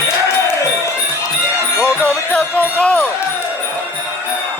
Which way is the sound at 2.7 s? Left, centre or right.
Centre.